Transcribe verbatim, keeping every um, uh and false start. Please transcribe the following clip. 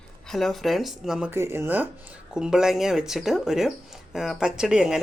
Hello friends, നമുക്ക് ഇന്ന് കുമ്പളങ്ങ വെച്ചിട്ട് ഒരു പച്ചടി എങ്ങനെ.